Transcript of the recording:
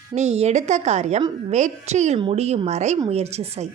நீ எடுத்த காரியம் வெற்றியில் முடியும் வரை முயற்சி செய்.